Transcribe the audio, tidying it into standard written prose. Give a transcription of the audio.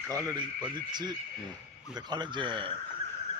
காலடி பதிச்சு இந்த காலேஜை.